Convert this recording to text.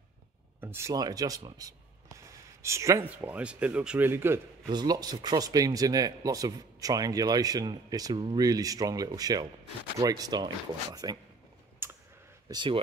And slight adjustments. Strength-wise, it looks really good. There's lots of cross beams in it, lots of triangulation. It's a really strong little shell. Great starting point, I think. Let's see what